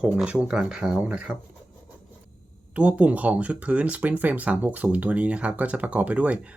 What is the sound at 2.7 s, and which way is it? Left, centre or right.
Speech, centre.